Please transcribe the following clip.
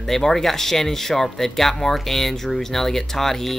They've already got Shannon Sharpe. They've got Mark Andrews. Now they get Todd Heap.